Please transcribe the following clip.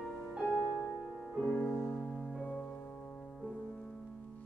(no speech)